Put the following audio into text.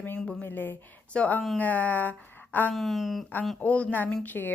Kaming bumili. So, ang old naming chair.